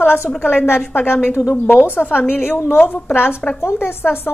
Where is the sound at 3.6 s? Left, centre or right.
Left.